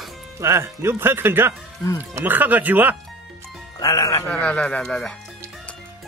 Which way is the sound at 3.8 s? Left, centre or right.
Left.